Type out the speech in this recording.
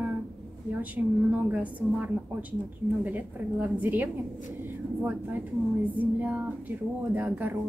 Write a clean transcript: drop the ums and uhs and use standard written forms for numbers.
Я очень много, суммарно, очень-очень много лет провела в деревне. Вот, поэтому земля, природа, огород.